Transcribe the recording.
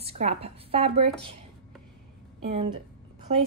Scrap fabric and place.